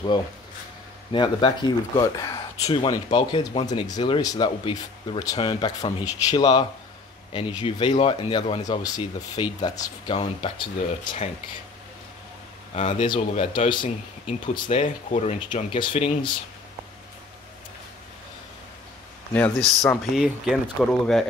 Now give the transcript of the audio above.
Well, now at the back here we've got two 1-inch bulkheads. One's an auxiliary, so that will be the return back from his chiller and his UV light, and the other one is obviously the feed that's going back to the tank. There's all of our dosing inputs there, 1/4 inch John Guest fittings. Now this sump here, again, it's got all of our